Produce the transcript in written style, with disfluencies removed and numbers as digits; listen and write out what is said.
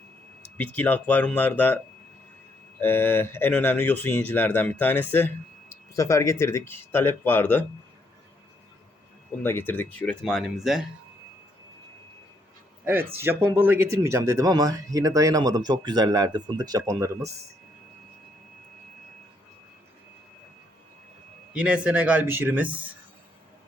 Bitkili akvaryumlarda en önemli yosun yiyicilerden bir tanesi. Bu sefer getirdik. Talep vardı. Bunu da getirdik üretimhanemize. Evet, Japon balığı getirmeyeceğim dedim ama yine dayanamadım. Çok güzellerdi fındık Japonlarımız. Yine Senegal bişirimiz.